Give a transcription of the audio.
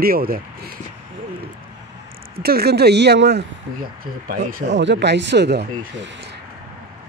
6的，这个跟这一样吗？不一样，这是白色。哦，这白色的。黑色的。